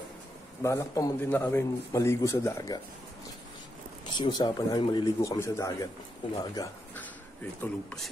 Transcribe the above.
Balak pa man din namin maligo sa dagat. Kasi usapan namin maliligo kami sa dagat umaga. Eh, tulog pa sila.